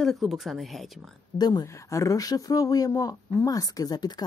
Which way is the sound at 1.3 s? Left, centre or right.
Left.